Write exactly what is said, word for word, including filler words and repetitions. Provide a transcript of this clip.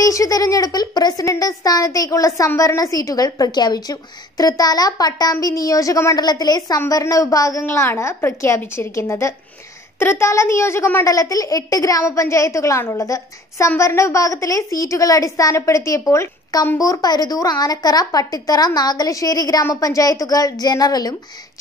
തദ്ദേശ തെരഞ്ഞെടുപ്പിൽ പ്രസിഡന്റ് സ്ഥാനത്തേക്കുള്ള സംവരണ സീറ്റുകൾ പ്രഖ്യാപിച്ചു. തൃത്താല, പട്ടാമ്പി നിയോജക മണ്ഡലത്തിലെ സംവരണ വിഭാഗങ്ങളാണ് പ്രഖ്യാപിച്ചിരിക്കുന്നത്. തൃത്താല നിയോജക മണ്ഡലത്തിൽ എട്ട് ഗ്രാമപഞ്ചായത്തുകളാണുള്ളത്. സംവരണ വിഭാഗത്തിലെ സീറ്റുകൾ അടിസ്ഥാനപ്പെടുത്തിയപ്പോൾ കമ്പൂർ, പരുതൂർ, ആനക്കര, പട്ടിത്തറ, നാഗലശ്ശേരി ഗ്രാമപഞ്ചായത്തുകൾ ജനറലും.